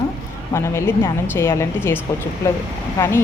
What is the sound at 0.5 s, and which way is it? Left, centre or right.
A woman's voice, centre.